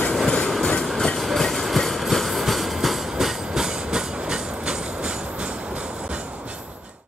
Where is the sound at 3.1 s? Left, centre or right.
Centre.